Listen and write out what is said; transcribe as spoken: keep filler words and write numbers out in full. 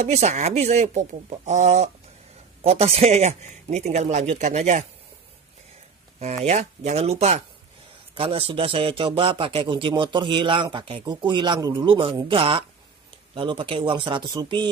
Habis habis saya uh, kota saya ya. Ini tinggal melanjutkan aja. Nah ya, jangan lupa, karena sudah saya coba pakai kunci motor hilang, pakai kuku hilang, dulu-dulu mah enggak. Lalu pakai uang seratus rupiah.